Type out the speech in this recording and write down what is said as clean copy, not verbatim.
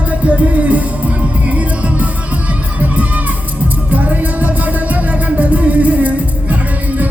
കരയല്ല കടലല്ല കണ്ടത്.